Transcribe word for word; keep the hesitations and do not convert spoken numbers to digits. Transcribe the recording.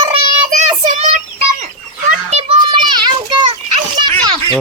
കുറേ ദിവസം മുട്ട പൊട്ടി പോകുമ്പോഴേ നമുക്ക് അല്ലാക്കാം.